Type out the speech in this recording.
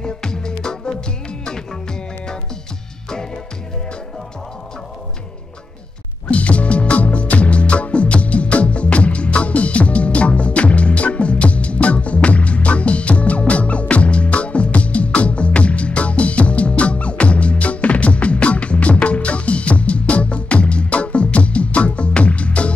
You feel it in the evening? Can you feel it in the morning?